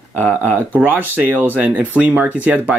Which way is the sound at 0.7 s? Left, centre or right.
Right.